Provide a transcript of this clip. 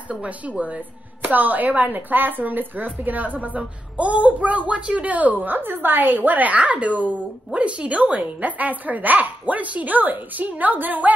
The one she was. So everybody in the classroom, this girl speaking up, something, oh, Brooke, what you do? I'm just like, what did I do? What is she doing? Let's ask her that. What is she doing? She know good and well.